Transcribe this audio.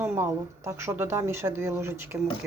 Мало, так що додам іще 2 ложечки муки.